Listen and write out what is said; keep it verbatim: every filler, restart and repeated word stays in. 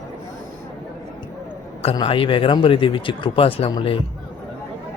कारण आई वैग्रांबरी देवीची कृपा असल्यामुळे.